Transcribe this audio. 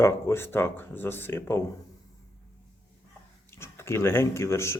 Так, ось так засипав. Щоб такий легенький.